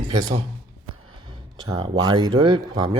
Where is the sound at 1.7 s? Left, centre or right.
Centre.